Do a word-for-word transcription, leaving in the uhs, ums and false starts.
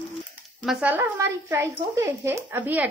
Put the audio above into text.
मसाला हमारी फ्राई हो गए है। अभी ऐड।